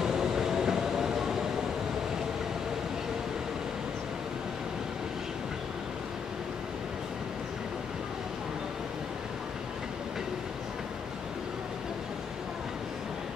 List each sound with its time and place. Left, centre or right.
0.0 s train: centre